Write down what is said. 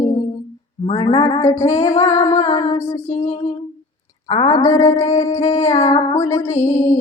मनात ठेवा माणुसकी, आदर तेथे आपुलकी.